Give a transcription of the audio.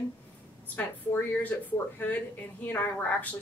Spent 4 years at Fort Hood, and he and I were actually